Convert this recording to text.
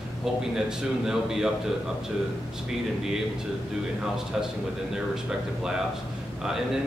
Hoping that soon they'll be up to speed and be able to do in-house testing within their respective labs. And then